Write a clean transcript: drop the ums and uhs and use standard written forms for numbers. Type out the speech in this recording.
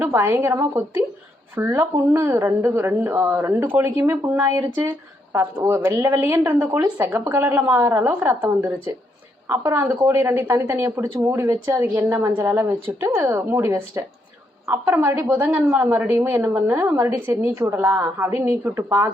பயங்கரமாக கொத்தி ஃபுல்லாக புண்ணு, ரெண்டு ரெண்டு ரெண்டு கோழிக்குமே புண்ணாயிருச்சு. வெள்ளை வெள்ளையன்னு இருந்த கோழி சிகப்பு கலரில் மாறுற அளவுக்கு ரத்தம் வந்துருச்சு. அப்புறம் அந்த கோழி ரெண்டையும் தனித்தனியாக பிடிச்சி மூடி வச்சு அதுக்கு எண்ணெய் மஞ்சளெல்லாம் வச்சுட்டு மூடி வச்சிட்டேன். அப்புறம் மறுபடியும் புதன்கிழம மறுபடியும் என்ன பண்ணேன், மறுபடியும் சரி நீக்கி விடலாம் அப்படின்னு நீக்கி விட்டு.